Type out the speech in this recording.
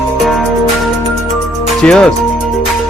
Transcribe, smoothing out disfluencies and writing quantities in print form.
Cheers.